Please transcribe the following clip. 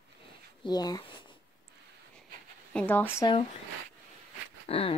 Yeah. And also,